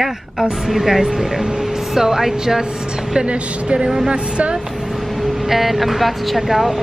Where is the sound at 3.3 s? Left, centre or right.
Right.